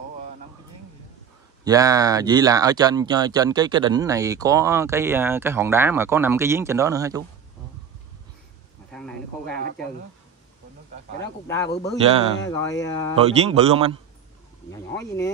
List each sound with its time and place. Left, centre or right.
1.6 s speech: centre
8.9 s speech: centre
11.1 s speech: centre
13.1 s speech: centre
14.7 s speech: centre